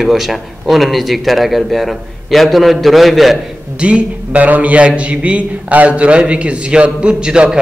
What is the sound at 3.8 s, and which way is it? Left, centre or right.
A man's voice, right.